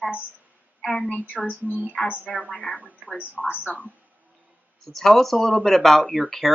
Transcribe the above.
And they chose me as their winner, which was awesome. So tell us a little bit about your character.